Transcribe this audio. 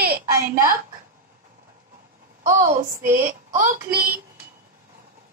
ऐनक, ओ से ओखली।